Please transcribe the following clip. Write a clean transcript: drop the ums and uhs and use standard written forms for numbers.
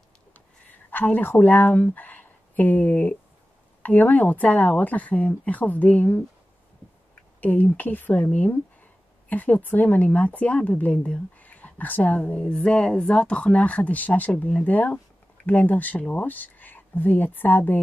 היי לכולם, היום אני רוצה להראות לכם איך עובדים עם keyframe ים, איך יוצרים אנימציה בבלנדר. עכשיו, זו התוכנה החדשה של בלנדר, בלנדר 3, ויצאה.